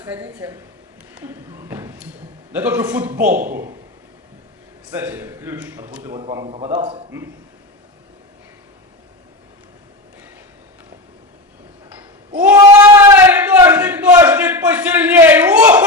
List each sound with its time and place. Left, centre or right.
0.0 s a man's voice: centre
4.9 s a man's voice: centre
6.1 s a man's voice: centre
12.4 s a sound: centre